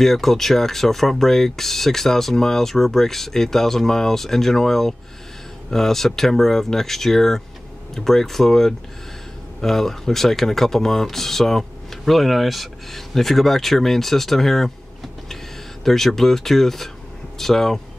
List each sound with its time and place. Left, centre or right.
0.0 s speech: centre
15.8 s speech: centre